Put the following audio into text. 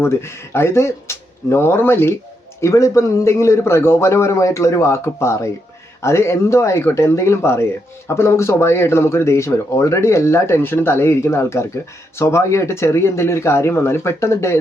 അതായത് നോർമലി ഇവളിപ്പം എന്തെങ്കിലും ഒരു പ്രകോപനപരമായിട്ടുള്ളൊരു വാക്ക് പറയും, അത് എന്തോ ആയിക്കോട്ടെ, എന്തെങ്കിലും പറയേ, അപ്പോൾ നമുക്ക് സ്വാഭാവികമായിട്ട് നമുക്കൊരു ദേഷ്യം വരും. ഓൾറെഡി എല്ലാ ടെൻഷനും തലയിരിക്കുന്ന ആൾക്കാർക്ക് സ്വാഭാവികമായിട്ട് ചെറിയ എന്തെങ്കിലും ഒരു കാര്യം വന്നാലും പെട്ടെന്ന്.